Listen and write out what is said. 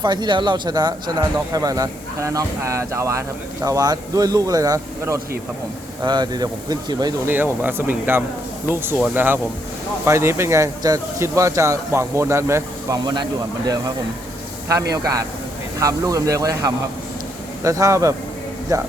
ไฟต์ที่แล้วเราชนะน็อกใครมานะ ชนะน็อกจาวาสครับ จาวัดด้วยลูกอะไรนะ กระโดดถีบครับผม เดี๋ยวผมขึ้นคลิปไว้ให้ดูนี่นะผมอาสมิงดำลูกสวนนะครับผมไฟต์นี้เป็นไงจะคิดว่าจะหวังโบนัสไหม หวังโบนัสอยู่เหมือนเดิมครับผม ถ้ามีโอกาสทำลูกเดิมๆก็จะทำครับ แล้วถ้าแบบอยาก